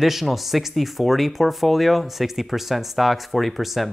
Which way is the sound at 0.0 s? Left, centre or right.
Centre.